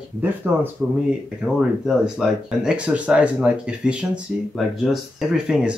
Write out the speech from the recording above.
Deftones for me, I can already tell, it's like an exercise in like efficiency, like just everything is